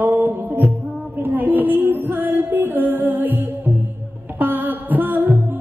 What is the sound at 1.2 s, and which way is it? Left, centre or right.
Music, right.